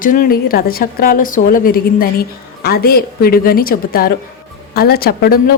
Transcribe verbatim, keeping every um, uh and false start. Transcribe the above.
అర్జునుడి రథచక్రాల సోల విరిగిందని, అదే పిడుగని చెబుతారు. అలా చెప్పడంలో.